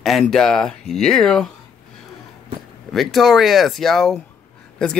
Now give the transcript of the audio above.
And yeah. Victorious, yo. Let's get